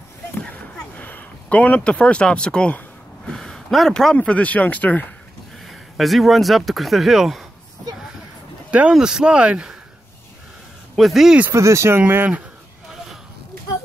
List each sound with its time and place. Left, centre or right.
0.4 s a sound: left; by 4.2 s centre
4.2 s speech: centre
5.7 s speech: centre
8.6 s a sound: centre
8.9 s speech: centre
11.0 s speech: centre
11.5 s speech: right